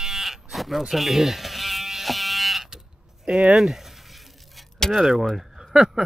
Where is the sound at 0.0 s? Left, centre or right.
Centre.